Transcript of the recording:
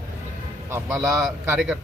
आम्हाला कार्यकर्ते.